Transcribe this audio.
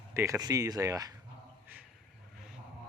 เตะคัสซี่ใส่วะ